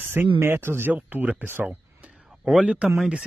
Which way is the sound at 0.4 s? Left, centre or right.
Right.